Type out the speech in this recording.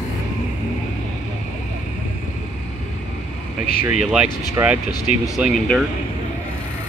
Make sure you like, subscribe to Steven Slingin' Dirt.